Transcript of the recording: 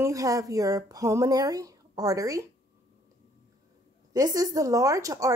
You have your pulmonary artery. This is the large artery.